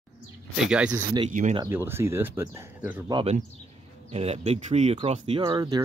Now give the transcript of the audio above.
Hey guys, this is Nate. You may not be able to see this, but there's a robin, and in that big tree across the yard, there